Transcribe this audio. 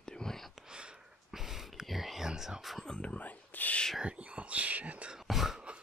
Doing? Get your hands out from under my shirt, you little shit.